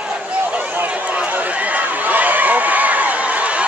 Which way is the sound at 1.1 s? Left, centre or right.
Right.